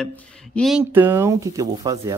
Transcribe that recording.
E então, o que que eu vou fazer?